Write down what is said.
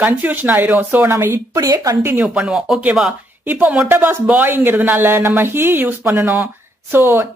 Confusion ஆயிரும். So நம்ம இப்படியே கண்டினியூ பண்ணுவோம். ஓகேவா? இப்போ மொட்டை பாஸ் பாய்ங்கிறதுனால நம்ம he use பண்ணணும். சோ.